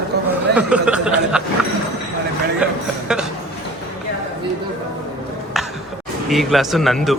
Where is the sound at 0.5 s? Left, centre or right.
Centre.